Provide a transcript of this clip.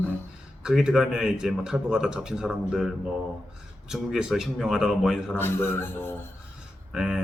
거기 들어가면 이제 뭐 탈북하다 잡힌 사람들, 뭐 중국에서 혁명하다가 모인 사람들, 뭐. 예.